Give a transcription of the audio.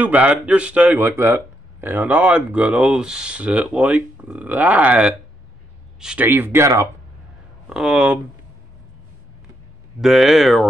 Too bad, you're staying like that. And I'm gonna sit like that. Steve, get up. There.